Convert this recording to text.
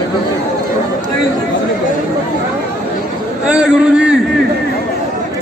Waheguru ji.